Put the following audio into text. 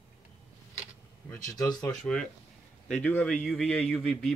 Which it does fluctuate. They do have a UVA, UVB